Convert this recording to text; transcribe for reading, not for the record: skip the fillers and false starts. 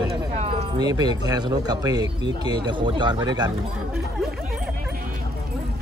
นี่พระเอกแทนสนุกกับพระเอกลิเกจะโคจรไปด้วยกัน